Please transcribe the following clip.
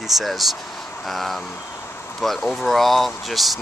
He says. But overall, just